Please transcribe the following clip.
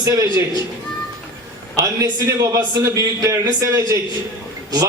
Sevecek. Annesini, babasını, büyüklerini sevecek.